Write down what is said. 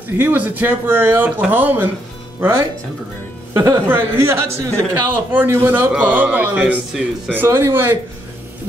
He was a temporary Oklahoman, right? Temporary. Right. He actually was a California, went Oklahoma on us. I can't see the same. So anyway,